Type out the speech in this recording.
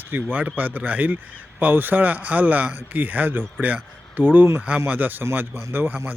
वाट पाहत राहील. पावसाळा आला की ह्या झोपड्या तोडून हा माझा समाज बांधव, हा माझा.